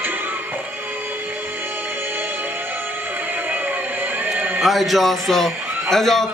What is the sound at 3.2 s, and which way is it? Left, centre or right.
Music, right.